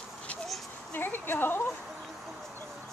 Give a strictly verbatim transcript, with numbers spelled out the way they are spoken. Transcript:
There you go.